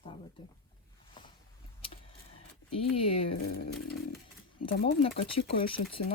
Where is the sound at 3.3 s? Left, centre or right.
Left.